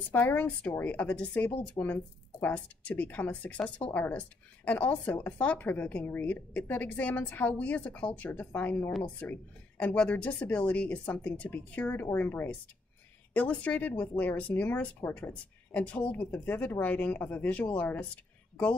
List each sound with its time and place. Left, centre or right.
0.1 s speech: left